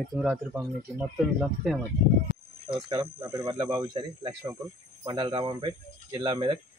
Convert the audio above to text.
రాత్రి పంపిణీకి మొత్తం ఇల్లంతా. నమస్కారం, నా పేరు వడ్ల బాబుచారి, లక్ష్మీపూర్, మండల రామాయంపేట్, జిల్లా మెదక్.